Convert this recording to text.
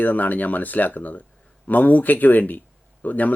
ചെയ്തെന്നാണ് ഞാൻ മനസ്സിലാക്കുന്നത്. മമ്മൂക്കയ്ക്ക് വേണ്ടി. നമ്മൾ.